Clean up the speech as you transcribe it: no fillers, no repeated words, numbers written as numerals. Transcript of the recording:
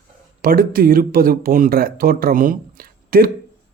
படுத்து இருப்பது போன்ற தோற்றமும்.